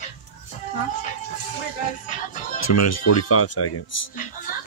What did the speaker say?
Huh? Come here, guys. 2 minutes 45 seconds.